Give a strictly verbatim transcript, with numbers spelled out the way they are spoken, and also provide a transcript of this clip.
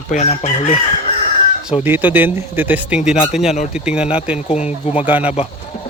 Pa yan ang panghuli. So dito din, detesting din natin yan or titingnan natin kung gumagana ba.